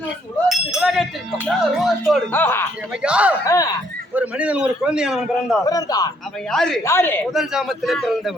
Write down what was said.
உலகத்திற்கும் ரோகத்தோடு. ஆஹா. ஐயா, ஒரு மனிதன் ஒரு குழந்தையானவன் பிறந்தான். பிறந்தான். அவன் யாரு? யாரு? முதல் ஜாமத்திலே பிறந்தவன்.